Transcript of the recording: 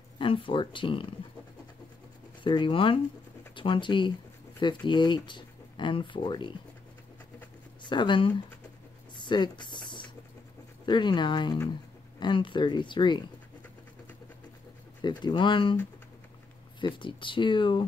And 14. 31, 20, 58, and 40. 7, 6, 39, and 33. 51, 52,